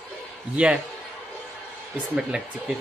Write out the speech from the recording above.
ये इसमें लग चुकी।